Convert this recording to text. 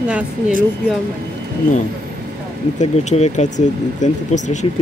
Nas nie lubią. No. I tego człowieka, co ten to postraszył.